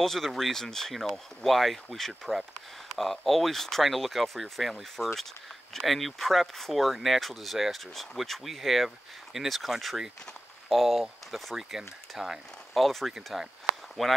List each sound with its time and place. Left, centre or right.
0.0 s speech: centre